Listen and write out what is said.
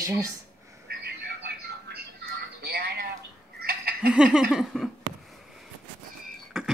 Yeah, I know.